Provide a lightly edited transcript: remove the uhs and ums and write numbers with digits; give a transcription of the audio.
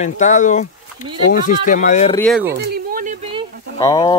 Inventado un sistema de riego. Limones, ve. Oh.